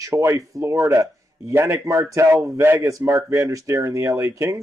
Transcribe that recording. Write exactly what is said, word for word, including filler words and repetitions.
Choi, Florida. Yannick Martel, Vegas. Mark Vanderster in the L A Kings.